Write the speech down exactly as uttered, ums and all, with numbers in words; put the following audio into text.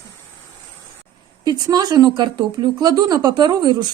Підсмажену картоплю кладу на паперовий рушник.